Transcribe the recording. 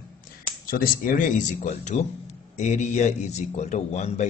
So this area is equal to 1 by